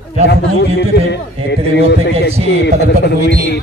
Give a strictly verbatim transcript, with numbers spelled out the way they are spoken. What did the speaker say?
क्या फुटबॉल खेलते थे, एक ओर से अच्छी पदार्पण हुई थी।